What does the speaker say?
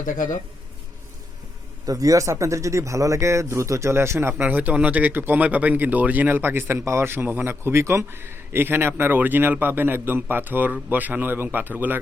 দেখা দাও। তো ভিউয়ার্স, আপনাদের যদি ভালো লাগে দ্রুত চলে আসুন। আপনারা হয়তো অন্য জায়গায় একটু কমায় পাবেন, কিন্তু অরিজিনাল পাকিস্তান পাওয়ার সম্ভাবনা খুবই কম। এখানে আপনারা অরিজিনাল পাবেন, একদম পাথর বসানো এবং পাথরগুলো।